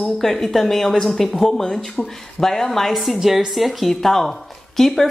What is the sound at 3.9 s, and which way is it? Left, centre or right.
A woman's voice, centre.